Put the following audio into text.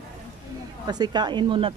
Kasi kain muna.